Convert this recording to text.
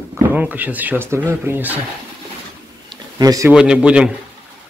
Коронка, сейчас еще остальное принесу. Мы сегодня будем.